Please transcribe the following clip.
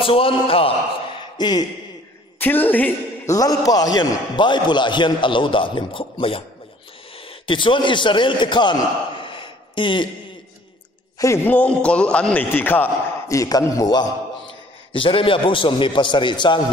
Chuan i thil hi Lalpa hian Bible ah hian a lo dah hnem khawp mai a. Tichuan Israel te khan i hei nghawngkawl an nei tih kha i kan hmu a. Jeremia bung 27 chang.